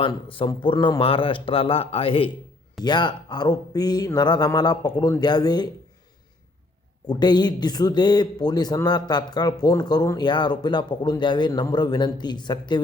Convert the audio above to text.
संपूर्ण महाराष्ट्राला आहे. या आरोपी नराधमाला पकडून द्यावे. कुठेही दिसू दे, पोलिसांना तात्काळ फोन करून या आरोपीला पकडून द्यावे. नम्र विनंती. सत्य.